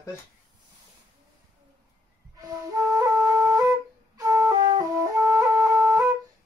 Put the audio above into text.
(no speech)